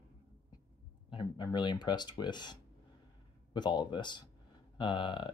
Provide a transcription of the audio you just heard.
I'm really impressed with all of this.